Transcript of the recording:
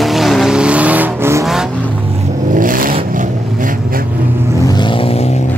(no speech)